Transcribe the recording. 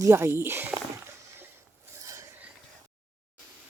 ใหญ่